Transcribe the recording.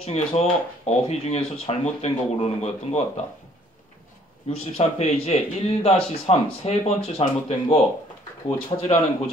중에서 어휘 중에서 잘못된 거 고르는 거였던 것 같다. 63페이지에 1-3 세 번째 잘못된 거 그거 찾으라는.